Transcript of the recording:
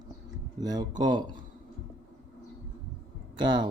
แล้วก็ 9